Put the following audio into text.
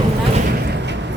Na.